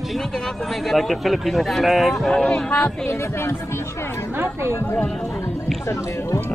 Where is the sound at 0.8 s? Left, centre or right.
Centre.